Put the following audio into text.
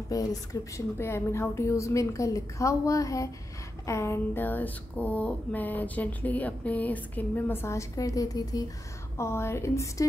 पे डिस्क्रिप्शन पे, I mean how to use में इनका लिखा हुआ है। एंड इसको मैं जेंटली अपने स्किन में मसाज कर देती थी और इंस्टेंट।